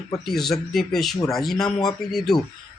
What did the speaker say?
પતિ જગદીપે શું રાજીનામું આપી દીધું?